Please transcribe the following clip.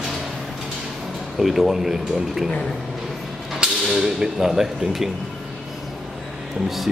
Oh, you don't want to drink. Wait, wait, wait, wait, now, drinking. Let me see.